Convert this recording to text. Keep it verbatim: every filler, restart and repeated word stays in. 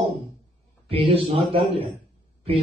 Peter's not done yet.